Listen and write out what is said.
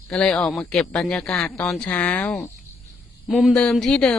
ก็เลยออกมาเก็บบรรยากาศตอนเช้า มุมเดิมที่เดิม